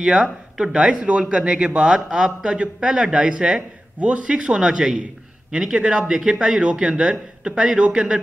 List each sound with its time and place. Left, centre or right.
0.0 s speech: right